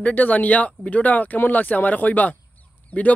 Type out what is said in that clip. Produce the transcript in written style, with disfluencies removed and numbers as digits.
আপডেটটা জানিয়া ভিডিওটা কেমন লাগছে আমারে কইবা। ভিডিও।